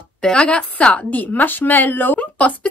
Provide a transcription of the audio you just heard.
Raga, sa di marshmallow un po'